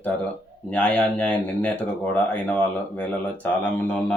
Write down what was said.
న్యాయాన్యాయ నిర్ణేతలు కూడా అయిన వాళ్ళు వీళ్ళలో చాలామంది ఉన్నారు.